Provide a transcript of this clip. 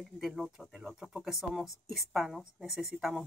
del otro, del otro, porque somos hispanos, necesitamos.